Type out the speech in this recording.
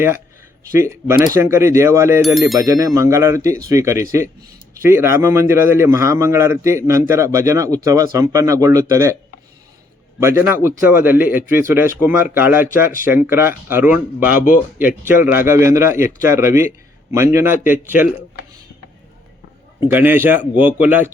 Shri Banashankari ದೇವಾಲಯದಲ್ಲಿ ಭಜನೆ ಮಂಗಳಾರತಿ ಸ್ವೀಕರಿಸಿ ಶ್ರೀ ರಾಮಮಂದಿರದಲ್ಲಿ ಮಹಾಮಂಗಳಾರತಿ, ನಂತರ ಭಜನಾ ಉತ್ಸವ ಸಂಪನ್ನಗೊಳ್ಳುತ್ತದೆ. ಭಜನಾ ಉತ್ಸವದಲ್ಲಿ HV. Suresh Kumar, Kalachar, Shankara, Arun, Babu, HL. Raghavendra, HR. Ravi, Manjunath, HL. Ganesha, Gokula.